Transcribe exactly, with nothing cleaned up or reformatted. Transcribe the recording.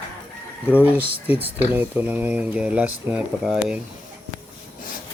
Growing stage to na ito na ngayon, kaya last na pakain.